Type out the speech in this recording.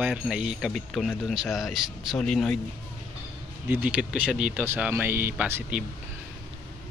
Wire na ikabit ko na dun sa solenoid. Didikit ko siya dito sa may positive.